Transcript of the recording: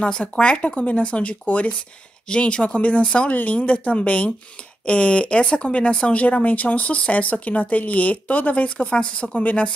Nossa quarta combinação de cores. Gente, uma combinação linda também. Essa combinação geralmente é um sucesso aqui no ateliê. Toda vez que eu faço essa combinação,